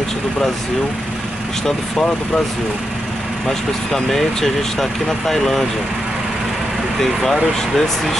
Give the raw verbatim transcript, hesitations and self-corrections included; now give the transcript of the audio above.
Do Brasil, estando fora do Brasil. Mais especificamente, a gente está aqui na Tailândia e tem vários desses.